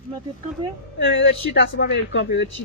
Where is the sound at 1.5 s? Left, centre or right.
Left.